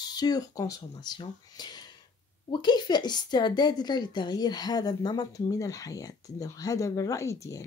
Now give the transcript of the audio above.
Surconsommation، وكيف استعدادنا لتغيير هذا النمط من الحياة. هذا بالرأي ديالي.